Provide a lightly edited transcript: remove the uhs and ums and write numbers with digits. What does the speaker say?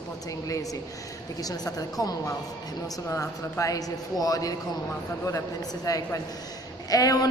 Voto inglesi, perché sono stata del Commonwealth, non sono un altro paese fuori del Commonwealth, allora pensate quello. È un